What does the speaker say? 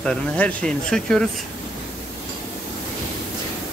Her şeyini söküyoruz.